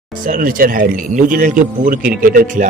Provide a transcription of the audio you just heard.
Sir Richard Hadlee New Zealand के पूर्व cricketer खिलाड़ी।